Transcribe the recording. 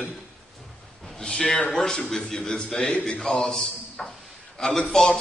To share and worship with you this day because I look forward.